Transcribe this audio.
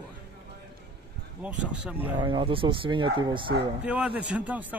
Vosa jsem. Jo, no to jsou svině ty vosy, jo. Ty vole, teď jsem tam stál.